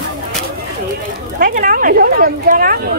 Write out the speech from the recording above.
Lấy cái nón này xuống giùm cho nó.